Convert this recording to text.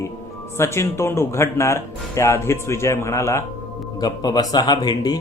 सचिन तोंड उघडणार त्याआधीच विजय म्हणाला, गप्प बसा हा भेंडी.